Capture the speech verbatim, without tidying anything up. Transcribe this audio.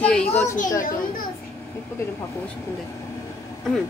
뒤에 이거 진짜 좀 예쁘게 좀 바꾸고 싶은데.